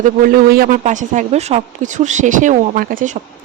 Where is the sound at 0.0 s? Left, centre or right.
Right.